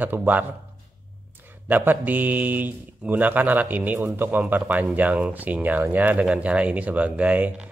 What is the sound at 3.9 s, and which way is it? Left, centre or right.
Speech, right.